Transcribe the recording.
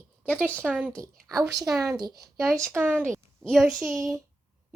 8시간 뒤, 9시간 뒤, 10시간 뒤, 10시.